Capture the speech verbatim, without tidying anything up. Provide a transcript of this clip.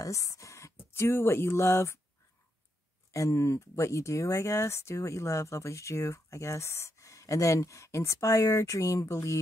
Do what you love and what you do, I guess. Do what you love, love what you do, I guess. And then inspire, dream, believe.